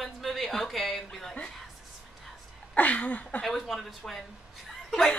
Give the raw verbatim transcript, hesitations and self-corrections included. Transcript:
Twins movie? Okay, and be like, yes, this is fantastic. I always wanted a twin. Like.